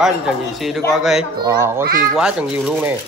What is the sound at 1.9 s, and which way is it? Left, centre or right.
Speech, right.